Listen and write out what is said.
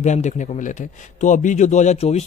इब्राहिम देखने को मिले थे। तो अभी जो 2024